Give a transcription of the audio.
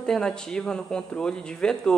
Alternativa no controle de vetores.